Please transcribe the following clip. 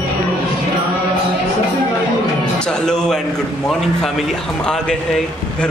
Hello and good morning family, हम आ गए हैं घर।